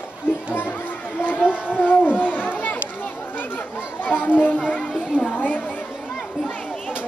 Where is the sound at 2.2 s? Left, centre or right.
Left.